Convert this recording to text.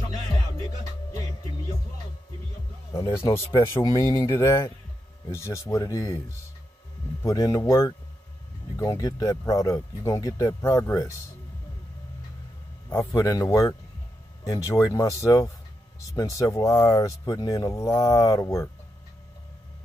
Now, there's no special meaning to that. It's just what it is. You put in the work, you're going to get that product. You're going to get that progress. I've put in the work, enjoyed myself, spent several hours putting in a lot of work.